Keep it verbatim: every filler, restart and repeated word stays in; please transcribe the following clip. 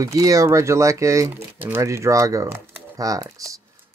Lugia, Regieleki, and Regidrago packs.